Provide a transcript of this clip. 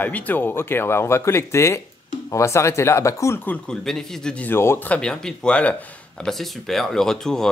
8 euros, ok, on va collecter. On va s'arrêter là. Ah bah cool, cool, cool. Bénéfice de 10 euros, très bien, pile poil. Ah bah c'est super, le retour.